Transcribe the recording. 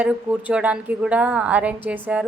కూర్చోడానికి కూడా అరేంజ్ చేశారు.